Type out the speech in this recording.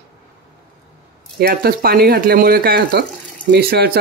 यातच पाणी घातल्यामुळे काय होतं, मिसळचा.